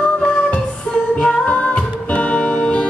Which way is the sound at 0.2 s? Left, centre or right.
Centre.